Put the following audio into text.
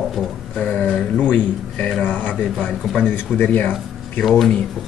Lui aveva il compagno di scuderia Pironi.